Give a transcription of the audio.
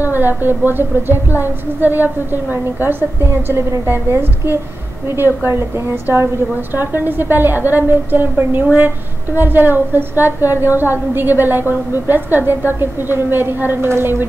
वाले आपके लिए बहुत से प्रोजेक्ट लाए, इसके जरिए आप फ्यूचर में अर्निंग कर सकते हैं। चलिए बिना टाइम वेस्ट किए वीडियो कर लेते हैं स्टार्ट। वीडियो को स्टार्ट करने से पहले अगर आप मेरे चैनल पर न्यू हैं तो मेरे चैनल को सब्सक्राइब कर दें और साथ में दी गए बेल आइकन को भी प्रेस कर दें ताकि फ्यूचर में मेरी हर आने वाली वीडियो।